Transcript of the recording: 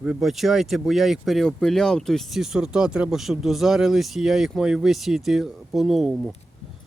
Вибачайте, бо я їх переопиляв, тобто ці сорта треба, щоб дозарились, і я їх маю висіяти по-новому.